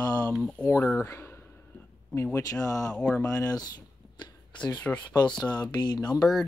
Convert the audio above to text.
order. I mean, which order mine is. Because these were supposed to be numbered.